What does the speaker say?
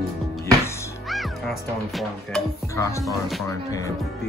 Yes. Cast iron frying pan. Cast iron frying pan.